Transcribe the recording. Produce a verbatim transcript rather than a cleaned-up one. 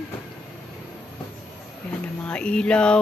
Yan ang mga ilaw.